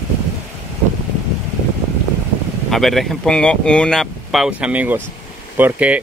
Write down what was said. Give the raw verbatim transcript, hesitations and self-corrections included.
A ver, dejen pongo una pausa, amigos, porque